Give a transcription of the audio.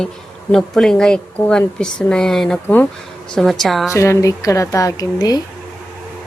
నొప్పులు ఇంకా ఎక్కువగా అనిపిస్తున్నాయి ఆయనకు. సో చూడండి ఇక్కడ తాకింది.